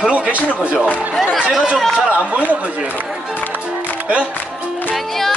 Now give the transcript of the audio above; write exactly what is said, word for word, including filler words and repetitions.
그러고 계시는 거죠? 제가 좀 잘 안 보이는 거죠, 여러분? 예? 아니요.